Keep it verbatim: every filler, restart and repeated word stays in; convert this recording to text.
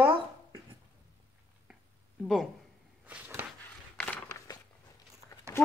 Bon.